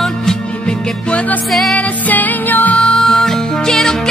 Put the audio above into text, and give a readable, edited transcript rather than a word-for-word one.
Dime qué puedo hacer, Señor. Quiero que